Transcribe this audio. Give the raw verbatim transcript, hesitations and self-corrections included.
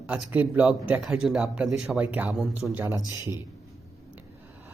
আজকের ব্লগ দেখার জন্য আপনাদের সবাইকে আমন্ত্রণ জানাচ্ছি।